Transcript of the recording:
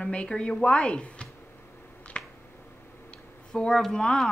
To make her your wife. Four of Wands.